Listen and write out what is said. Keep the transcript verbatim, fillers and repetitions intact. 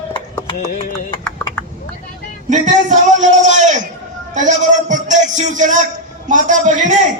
नितीन सावंत लढत आहे. त्याच्याबरोबर प्रत्येक शिवसेना माता भगिनी.